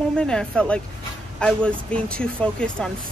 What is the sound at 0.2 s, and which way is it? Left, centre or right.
Speech, centre.